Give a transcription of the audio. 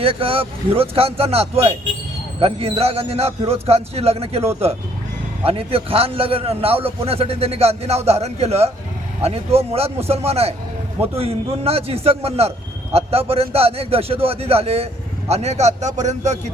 एक फिरोज खानचा नातू आहे, कारण की इंदिरा गांधींना फिरोज खानशी लग्न केलं होतं आणि ते खान लग्न नाव लपवण्यासाठी त्यांनी गांधी नाव धारण केलं आणि तो मुळात मुसलमान आहे. मग तो हिंदूंनाच हिंसक म्हणणार. आत्तापर्यंत अनेक दहशतवादी झाले, अनेक आत्तापर्यंत.